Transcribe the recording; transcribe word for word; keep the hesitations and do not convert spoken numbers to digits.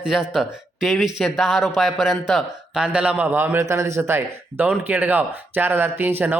जास्त तेवीसशे दहा रुपयापर्यंत कांद्याला भाव मिळताना दिसत आहे. दौंड केडगाव चार हजार तीनशे नऊ.